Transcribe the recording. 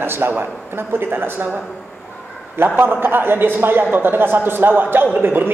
Nak selawat. Kenapa dia tak nak selawat? 8 rakaat yang dia sembahyang tuan-tuan dengan satu selawat jauh lebih bernilai.